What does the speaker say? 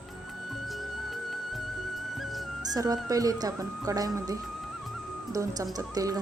सर्वात पहिले इथे आपण कढाईमध्ये 2 चमचा तेल.